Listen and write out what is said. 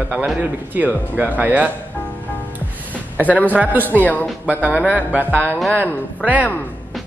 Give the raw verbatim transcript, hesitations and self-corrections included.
Batangannya dia lebih kecil, nggak kayak S N M seratus nih yang batangannya batangan frame.